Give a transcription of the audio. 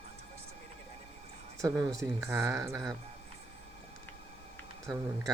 สนับสนุนสินค้านะครับ สนับสนุน